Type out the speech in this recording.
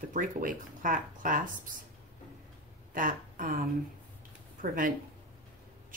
The breakaway clasps that prevent